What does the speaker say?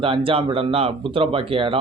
இந்த 5ஆம் இடம் தான் புத்திரபாக்கிய இடம்.